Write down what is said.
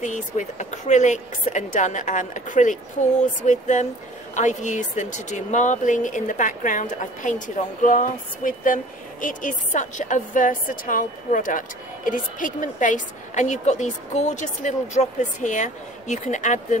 These with acrylics and done acrylic pours with them. I've used them to do marbling in the background. I've painted on glass with them. It is such a versatile product. It is pigment based, and you've got these gorgeous little droppers here. You can add them.